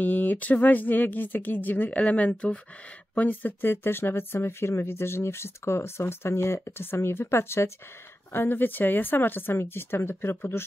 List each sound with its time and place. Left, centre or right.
0.0 s speech: left